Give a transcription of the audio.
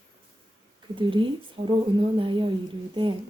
그들이 서로 의논하여 이르되.